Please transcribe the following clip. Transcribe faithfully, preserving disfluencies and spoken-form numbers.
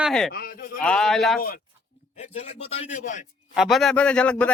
હે. હા, એલા. એક ઝલક બતાવી દે ભાઈ. આ બધા બધા ઝલક બધા.